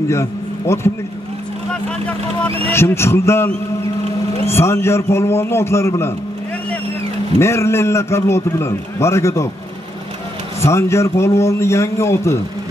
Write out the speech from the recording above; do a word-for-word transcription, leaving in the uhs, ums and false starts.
Ot kimniki? Chimchiqdan Sanjar polvonning otlari bilan. Merlin laqabli oti bilan. Baraka top. Sanjar polvonning yangi oti.